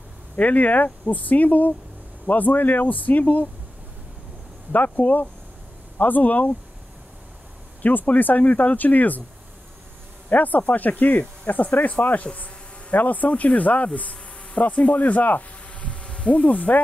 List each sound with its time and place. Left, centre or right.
0.4 s speech: left
4.7 s speech: left
7.8 s speech: left
10.3 s speech: left